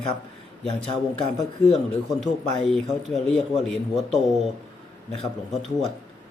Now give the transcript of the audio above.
ครับ อย่างชาววงการพระเครื่องหรือคนทั่วไปเขาจะเรียกว่าเหรียญหัวโต นะครับ หลวงพ่อทวด